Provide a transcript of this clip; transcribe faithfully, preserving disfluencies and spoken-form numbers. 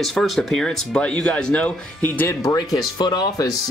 His first appearance, but you guys know he did break his foot off, as